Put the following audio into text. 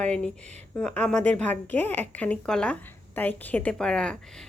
পারেনি। আমাদের ভাগ্যে একখানি কলা, তাই খেতে পারা।